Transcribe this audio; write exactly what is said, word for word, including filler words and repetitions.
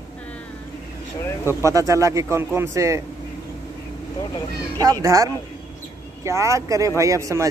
तो पता चला कि कौन कौन से। अब धर्म क्या करे भाई, अब समझ।